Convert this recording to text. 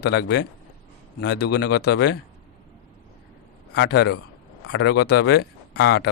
লাগবে 9 দুগুণে কত হবে 18, 18 কত হবে 8।